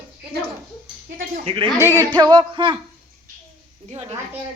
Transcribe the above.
इथं ठेव, इथं ठेव. इकडे. डिगीत ठेव हा. ठेव, ठेव.